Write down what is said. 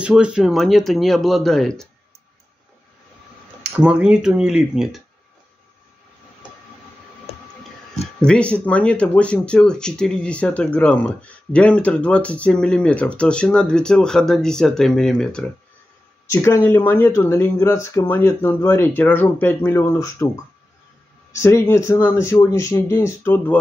Свойствами монета не обладает. К магниту не липнет. Весит монета 8,4 грамма, диаметр 27 мм, толщина 2,1 мм. Чеканили монету на Ленинградском монетном дворе тиражом 5 миллионов штук. Средняя цена на сегодняшний день 102.